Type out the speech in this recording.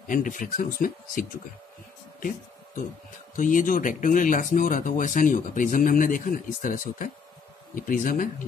And refraction उसमें सीख चुके हैं, ठीक है। तो ये जो रेक्टेंगुलर ग्लास में हो रहा था वो ऐसा नहीं होगा। प्रिज्म में हमने देखा ना, इस तरह से होता है, ये प्रिज्म है।